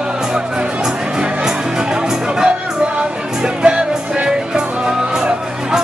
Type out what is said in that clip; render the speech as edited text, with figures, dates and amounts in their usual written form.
You better run, you better take cover.